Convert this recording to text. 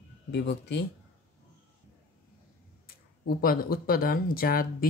বিভক্তি। উৎপাদন, জাত।